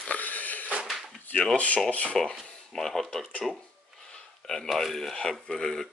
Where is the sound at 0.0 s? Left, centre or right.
Left.